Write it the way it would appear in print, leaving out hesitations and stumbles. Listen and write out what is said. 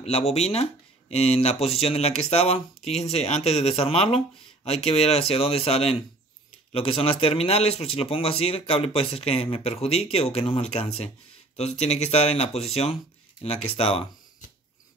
La bobina en la posición en la que estaba. Fíjense, antes de desarmarlo hay que ver hacia dónde salen lo que son las terminales, porque si lo pongo así el cable puede ser que me perjudique o que no me alcance. Entonces tiene que estar en la posición en la que estaba.